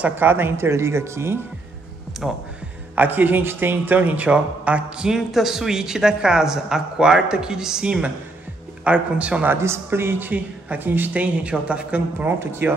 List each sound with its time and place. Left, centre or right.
0.1 s speech: right
2.1 s music: centre
3.0 s a man's voice: right
9.5 s a man's voice: right
11.4 s speech: centre
12.2 s speech: right